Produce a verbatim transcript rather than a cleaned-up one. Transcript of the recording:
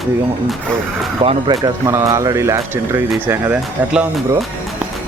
భానుప్రకాష్ మనం already last interview తీసాం కదా, ఎట్లా ఉంది బ్రో?